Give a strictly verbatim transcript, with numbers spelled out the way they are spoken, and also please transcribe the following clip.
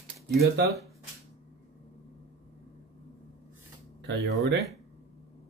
Yveltal. Kyogre.